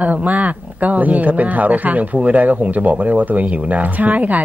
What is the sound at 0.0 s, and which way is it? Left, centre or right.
Speech, right.